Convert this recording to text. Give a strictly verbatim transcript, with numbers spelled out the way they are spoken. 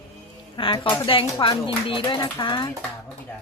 ค่ะขอแสดงความยินดีด้วยนะคะ เมตตาพระบิดา